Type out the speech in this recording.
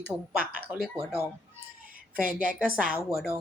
ธงปักอะเขาเรียกหัวดอง แฟนยายก็สาวหัวดอง